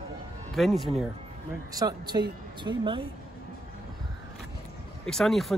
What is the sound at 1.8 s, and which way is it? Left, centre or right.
Speech, centre.